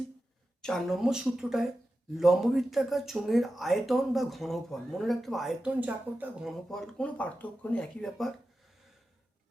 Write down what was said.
4 নম্বর সূত্রটায় লম্ববৃত্তাকার চোঙের আয়তন বা ঘনফল, মনে রাখতে হবে আয়তন যা কথা ঘনফল কোনো পার্থক্য নেই, একই ব্যাপার।